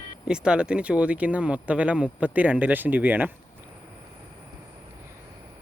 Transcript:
ഈ സ്ഥലത്തിന് ചോദിക്കുന്ന മൊത്തവില 32 ലക്ഷം രൂപയാണ്.